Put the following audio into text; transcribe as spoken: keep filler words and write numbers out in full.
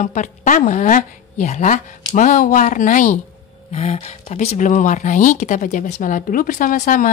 Pertama ialah mewarnai. Nah, tapi sebelum mewarnai, kita baca basmalah dulu bersama-sama.